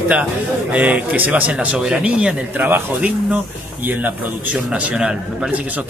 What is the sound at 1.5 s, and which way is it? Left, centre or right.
Speech, right.